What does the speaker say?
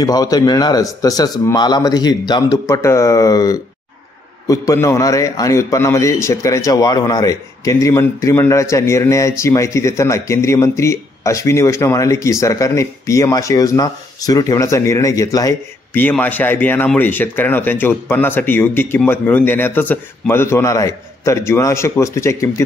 भाव तर मिळणारच, तसंच मालामध्येही दामदुप्पट उत्पन्न होणार आहे आणि उत्पन्नामध्ये शेतकऱ्यांच्या वाढ होणार आहे. केंद्रीय मंत्रिमंडळाच्या निर्णयाची माहिती देताना केंद्रीय मंत्री अश्विनी वैष्णव म्हणाले की सरकारने PM आशा योजना सुरू ठेवण्याचा निर्णय घेतला आहे. PM आशा अभियानामुळे शेतकऱ्यांना त्यांच्या उत्पन्नासाठी योग्य किंमत मिळवून देण्यातच मदत होणार आहे, तर जीवनावश्यक वस्तूच्या किमतीत.